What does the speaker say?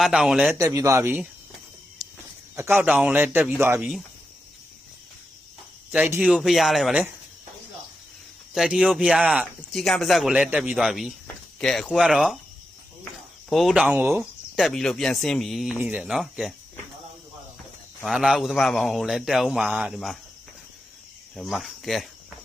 တောင်ကိုလည်းတက်ပြီးသွားပြီ။အကောက်တောင်ကိုလည်းတက်ပြီးသွားပြီ။ကြိုက်ထီကိုဖျားလိုက်ပါလေ။ကြိုက်ထီကိုဖျားကကြီးကန်းပါဇက်ကိုလည်းတက်ပြီးသွားပြီ။ကဲအခုကတော့ဖိုးတောင်ကိုတက်ပြီးလို့ပြန်ဆင်းပြီတဲ့နော်။ကဲမာလာဥသဘမောင်ကိုလည်းတက်အောင်ပါဒီမှာဒီမှာကဲ။